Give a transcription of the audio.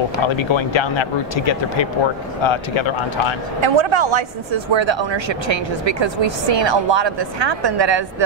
Will probably be going down that route to get their paperwork together on time. And what about licenses where the ownership changes? Because we've seen a lot of this happen, that as